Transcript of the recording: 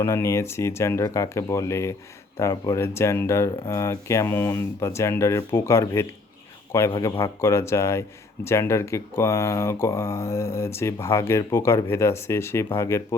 নিয়েছি, জেন্ডার কাকে বলে, তারপরে জেন্ডার কেমন বা জেন্ডারের প্রকারভেদ কয় ভাগে ভাগ করা যায়, জেন্ডারকে যে ভাগের প্রকারভেদ আছে সেই ভাগের।